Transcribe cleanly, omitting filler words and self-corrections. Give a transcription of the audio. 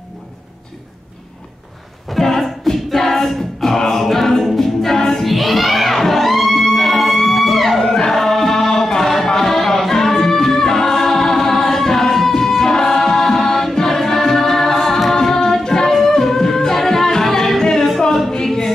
1, 2.